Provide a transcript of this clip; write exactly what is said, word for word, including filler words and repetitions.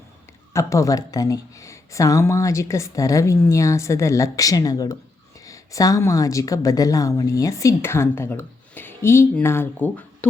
ಅಪವರ್ತನೆ, ಸಾಮಾಜಿಕ ಸ್ತರವಿನ್ಯಾಸದ ಲಕ್ಷಣಗಳು, ಸಾಮಾಜಿಕ ಬದಲಾವಣೆಯ ಸಿದ್ಧಾಂತಗಳು. ಈ ನಾಲ್ಕು.